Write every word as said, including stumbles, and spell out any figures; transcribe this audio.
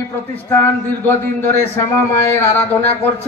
প্রতিষ্ঠান দীর্ঘদিন ধরে শ্যামা মায়ের আরাধনা করছে।